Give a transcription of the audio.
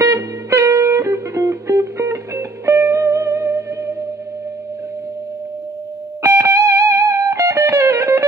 (no speech)